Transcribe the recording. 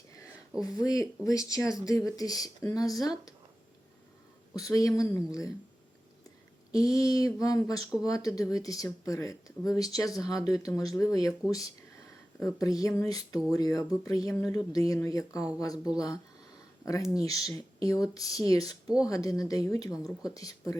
Ви весь час дивитесь назад у своє минуле, і вам важкувато дивитися вперед. Ви весь час згадуєте, можливо, якусь приємну історію або приємну людину, яка у вас була раніше. І от ці спогади не дають вам рухатись вперед.